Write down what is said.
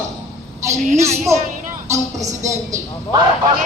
Ay mismo ang presidente.